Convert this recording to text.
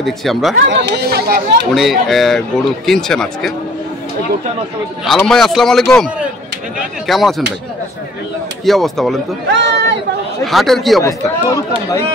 দেখছি আমরা, উনি গরু কিনছেন আজকে। আলম ভাই আসসালামু আলাইকুম, কেমন আছেন ভাই? কি অবস্থা বলেন তো, হাটের কি অবস্থা?